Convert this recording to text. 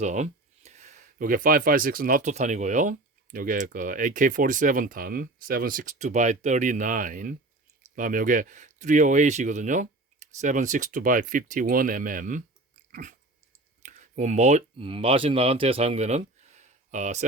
요게 556 나토탄이고요. 요게 그 AK-47 탄 762 by 39. 그다음에 요게 308이거든요. 762 by 51 mm. 이건 뭐 마신 나간트에 사용되는.